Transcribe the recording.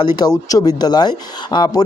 বালিকা উচ্চ বিদ্যালয়।